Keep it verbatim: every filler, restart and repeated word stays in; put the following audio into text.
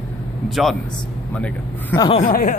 Jordans, my nigga. Oh my.